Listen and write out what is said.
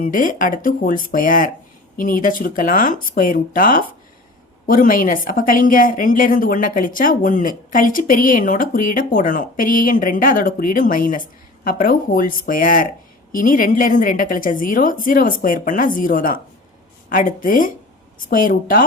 2, அடுத்து whole square. இனி இதை சுருக்கலாம். Square root of ஒரு மைனஸ், அப்ப கழிங்க. ரெண்டுல இருந்து ஒன்னை கழிச்சா ஒன்னு. கழிச்சு பெரிய எண்ணோட குறியீடை போடணும். பெரிய எண் ரெண்டு, அதோட குறியீடு மைனஸ். அப்புறம் ஹோல் ஸ்கொயர். இனி ரெண்டுல இருந்து ரெண்டை கழிச்சா ஜீரோ, ஜீரோவை ஸ்கொயர் பண்ணா ஜீரோ தான். அடுத்து square root of.